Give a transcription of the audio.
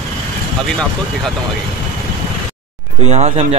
अभी मैं आपको दिखाता हूँ आगे। तो यहाँ से हम।